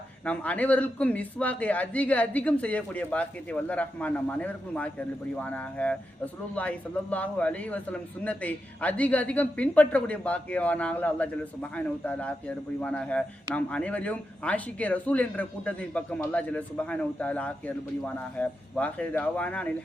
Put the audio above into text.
நம் அனைவருக்கும் மிஸ்வாக்கை அதிக அதிகம் செய்யக்கூடிய பாக்கியத்தை வல்ல ரஹ்மான் நம் அனைவருக்கும் ஆக்கி அருள் புரிவானாக. ரசூலுல்லாஹி ஸல்லல்லாஹு அலைஹி வஸல்லம் சுன்னத்தை அதிக அதிகம் பின்பற்றக்கூடிய பாக்கியவானாக அல்லாஹ் ஜல்ல சுப்ஹானஹு வ தஆலா ஆக்கி அருள் புரிவானாக. நாம் அனைவரையும் ஆஷிகே ரசூல் என்ற கூட்டத்தின் பக்கம் அல்லாஹ் ஜல்ல சுப்ஹானஹு வ தஆலா ஆக்கி அருள் புரிவானாக. வாஹிர் தாவானா.